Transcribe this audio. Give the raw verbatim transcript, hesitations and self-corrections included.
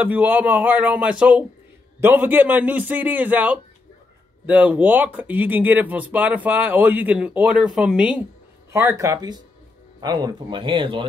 You all my heart, all my soul. Don't forget my new C D is out. The Walk, you can get it from Spotify or you can order from me. Hard copies. I don't want to put my hands on it.